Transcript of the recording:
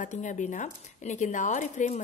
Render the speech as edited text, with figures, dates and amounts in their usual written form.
பார்த்தீங்க அப்படின்னா இன்றைக்கி இந்த ஆரி ஃப்ரேம்.